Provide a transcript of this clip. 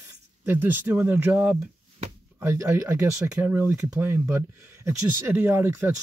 They're just doing their job. I guess I can't really complain, but it's just idiotic that